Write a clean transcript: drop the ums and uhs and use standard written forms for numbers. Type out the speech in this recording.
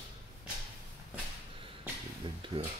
Into a